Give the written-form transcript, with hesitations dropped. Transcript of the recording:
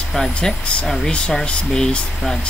Projects or resource-based projects.